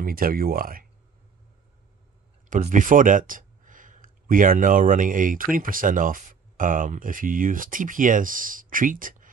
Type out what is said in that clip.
Let me tell you why. But before that, we are now running a 20% off if you use TPS Treat.